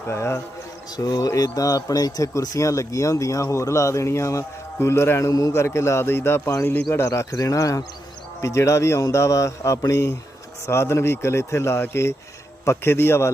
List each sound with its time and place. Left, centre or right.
0.1 s speech: left
0.9 s a man's voice: left
5.3 s a man's voice: left
5.5 s speech: left
6.5 s a man's voice: left
10.7 s speech: left